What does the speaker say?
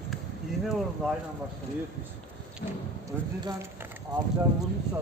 İğne vuruldu aynen başkanım. Önceden abiler vurmuşsa.